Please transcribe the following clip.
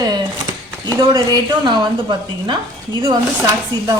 இதோட ரேட்டும் நான் வந்து பார்த்தீங்கன்னா இது வந்து சாக்ஸி தான்.